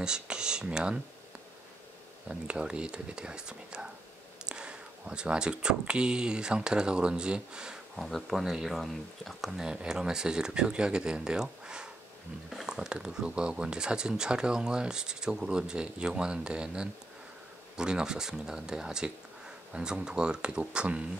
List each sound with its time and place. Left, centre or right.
0.0 s speech: centre
2.2 s speech: centre
9.7 s speech: centre